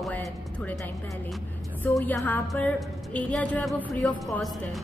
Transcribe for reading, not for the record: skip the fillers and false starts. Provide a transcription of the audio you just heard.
हुआ है थोड़े टाइम पहले। सो यहाँ पर एरिया जो है वो free of cost है।